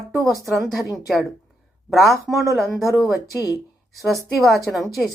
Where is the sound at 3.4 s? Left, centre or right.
Left.